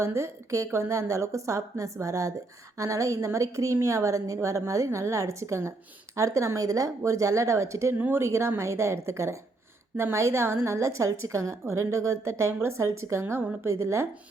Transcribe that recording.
வந்து கேக் வந்து அந்த அளவுக்கு சாஃப்ட்னஸ் வராது. அதனால் இந்த மாதிரி க்ரீமியாக வர மாதிரி நல்லா அடிச்சுக்கோங்க. அடுத்து நம்ம இதில் ஒரு ஜல்லடை வச்சுட்டு 100 கிராம் மைதா எடுத்துக்கிறேன். இந்த மைதா வந்து நல்லா சலிச்சுக்கோங்க. ஒரு 2 டைம் கூட சலிச்சுக்கோங்க, ஒன்றும் இப்போ இதில்.